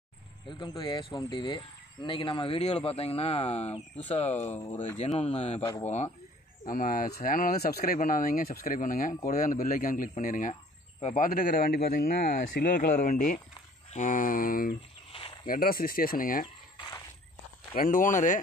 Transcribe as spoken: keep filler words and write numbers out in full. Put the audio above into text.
Welcome to A S Home T V. இன்றைக்கி நம்ம வீடியோவில் பார்த்தீங்கன்னா புதுசாக ஒரு ஜென் ஒன்று பார்க்க போகிறோம். நம்ம சேனல் வந்து சப்ஸ்கிரைப் பண்ணாதீங்க, சப்ஸ்கிரைப் பண்ணுங்கள். கூடவே அந்த bell icon click பண்ணிடுங்க. இப்போ பார்த்துட்டு இருக்கிற வண்டி பார்த்தீங்கன்னா சில்வர் கலர் வண்டி, மெட்ராஸ் ரிஜிஸ்ட்ரேஷனுங்க. ரெண்டு ஓனரு.